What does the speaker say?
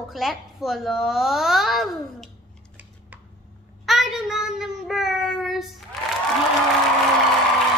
Booklet full of, I don't know, numbers. Yay!